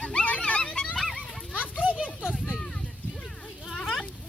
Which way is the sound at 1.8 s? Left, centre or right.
Right.